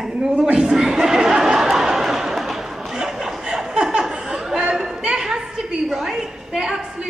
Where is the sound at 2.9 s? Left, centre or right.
Centre.